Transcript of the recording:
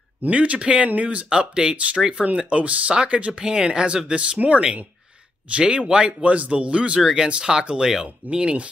New Japan news update straight from Osaka, Japan as of this morning. Jay White was the loser against Hikuleo, meaning